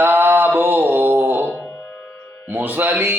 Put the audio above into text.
லாபோ. Musali.